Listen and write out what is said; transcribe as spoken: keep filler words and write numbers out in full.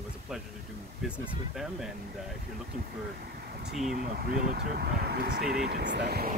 It was a pleasure to do business with them, and uh, if you're looking for a team of realtor, uh, real estate agents that will